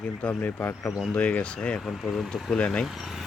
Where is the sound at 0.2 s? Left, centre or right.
Left.